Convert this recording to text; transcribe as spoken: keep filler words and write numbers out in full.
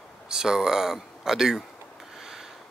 So uh, I do.